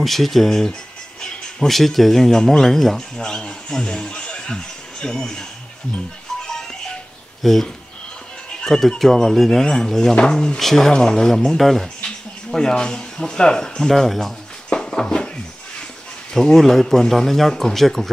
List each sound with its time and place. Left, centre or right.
0.0 s speech: centre
3.2 s a man's voice: centre
7.4 s speech: centre
8.6 s speech: centre
14.7 s a sound: centre
16.3 s speech: centre